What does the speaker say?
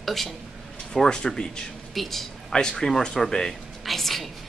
Ocean. Forest or beach? Beach. Ice cream or sorbet? Ice cream.